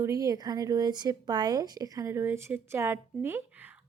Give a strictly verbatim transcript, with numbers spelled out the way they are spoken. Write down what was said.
এখানে রয়েছে পায়েস, এখানে রয়েছে চাটনি।